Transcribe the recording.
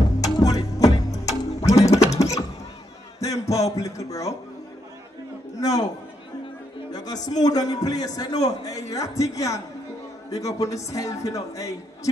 Pull it, pull it, pull it. Tempo up, little bro. No. You got smooth on the place, you know. Hey, Ratty gang. Big up on yourself, you know. Hey.